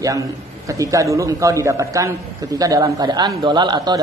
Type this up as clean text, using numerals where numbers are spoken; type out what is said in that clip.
Yang ketika dulu engkau didapatkan ketika dalam keadaan dolal atau